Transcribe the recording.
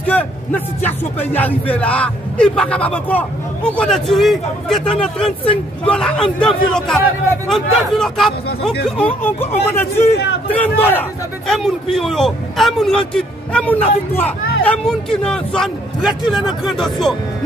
Ke nan sitiyasyon peyi a rive la a, li pa kapab ankò. On gode diri gentan nan 35 dola anndan vil Okap. Anndan vil Okap, on gode diri 30 dola. E moun Piyon yo, e moun Rankit, e moun Laviktwa, e moun ki nan zòn rekile nan Grandans yo.